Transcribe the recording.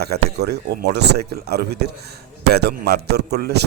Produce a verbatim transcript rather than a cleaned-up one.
ডাকাতি করে ও মোটরসাইকেল আরোহীদের বেদম মারধর করলে।